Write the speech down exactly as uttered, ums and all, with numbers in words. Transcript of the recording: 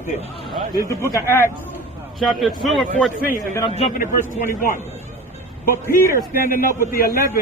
There. There's the book of Acts, chapter two and fourteen, and then I'm jumping to verse twenty-one. But Peter, standing up with the eleven,